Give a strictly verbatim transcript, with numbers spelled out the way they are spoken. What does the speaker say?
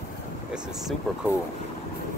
This is super cool.